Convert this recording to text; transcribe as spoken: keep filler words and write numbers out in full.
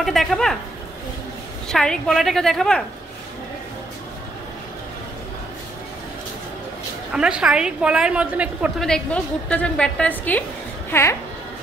আমাকে দেখাবা শারীরিক বলয়টাকে দেখাবা? আমরা শারীরিক বলয়ের মাধ্যমে একটু প্রথমে দেখবো গুড টাচ এবং ব্যাড টাচ কি। হ্যাঁ।